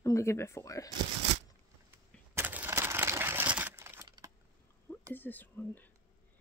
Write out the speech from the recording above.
I'm gonna give it 4. What is this one?